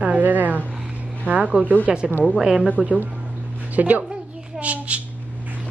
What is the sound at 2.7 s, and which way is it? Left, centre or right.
A woman's voice, right.